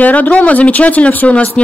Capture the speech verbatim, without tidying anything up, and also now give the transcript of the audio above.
Аэродрома. Замечательно, все у нас не.